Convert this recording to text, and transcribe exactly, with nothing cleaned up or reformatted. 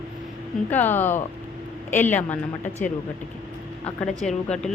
ఇంకా వెళ్ళామన్నమాట చెరువు గట్టుకి. అక్కడ చెరువు గట్టులో.